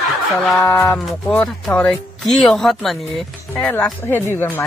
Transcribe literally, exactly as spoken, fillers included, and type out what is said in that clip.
চালা মোকো ঠাট্টা কৰে কি অসৎ মানুহে। এ লাষ্ট সেই দুই ঘৰ।